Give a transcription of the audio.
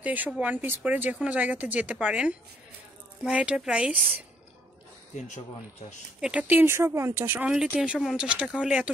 তো এসব one piece পরে যে কোনো জায়গাতে যেতে পারেন। ভাই, এটার প্রাইস? 350। এটা 350, অনলি 350 টাকা হলে এত।